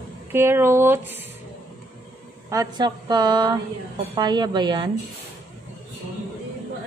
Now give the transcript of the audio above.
Carrots. At saka papaya ba yan?